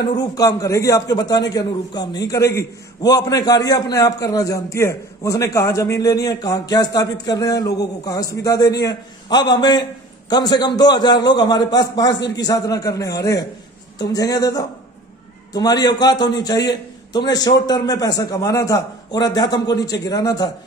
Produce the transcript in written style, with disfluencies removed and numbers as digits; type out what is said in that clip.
अनुरूप काम करेगी, आपके बताने के अनुरूप काम नहीं करेगी। वो अपने कार्य अपने आप करना जानती है। उसने कहाँ जमीन लेनी है, कहाँ क्या स्थापित करने हैं, लोगों को कहाँ सुविधा देनी है। अब हमें कम से कम 2000 लोग हमारे पास 5 दिन की साधना करने आ रहे हैं। तुम जगह दे दो, तुम्हारी औकात होनी चाहिए। तुमने शॉर्ट टर्म में पैसा कमाना था और अध्यात्म को नीचे गिराना था।